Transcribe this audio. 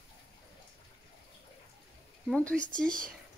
Mon Twisty.